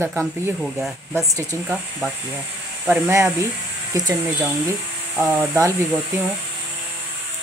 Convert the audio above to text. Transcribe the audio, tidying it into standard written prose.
काम तो ये हो गया है, बस स्टिचिंग का बाकी है। पर मैं अभी किचन में जाऊंगी और दाल भिगोती हूँ।